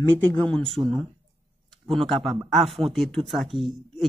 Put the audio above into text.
Mete granmoun sou nou pou nou kapab afwonte tout sa ki.